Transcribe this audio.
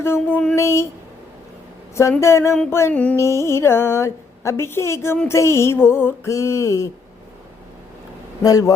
உன்னை சந்தனம் பன்னீரால் அபிஷேகம் செய்வோர்க்கு.